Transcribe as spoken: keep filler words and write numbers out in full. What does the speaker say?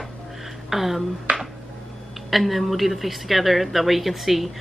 Um, and then we'll do the face together. That way you can see.